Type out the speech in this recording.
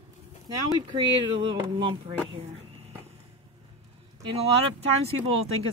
Now we've created a little lump right here. And a lot of times people will think